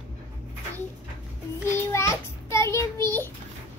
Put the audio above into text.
Z X W.